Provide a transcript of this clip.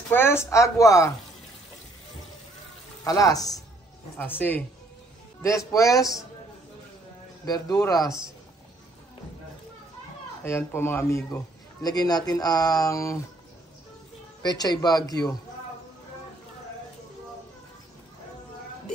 Después, agua. Kalas. Así. Después, verduras. Ayan po mga amigo. Ilagay natin ang pechay bagyo.